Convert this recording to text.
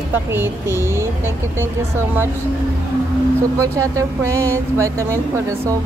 Pakiti. Thank you so much. Super Chatter friends, vitamin for the soul.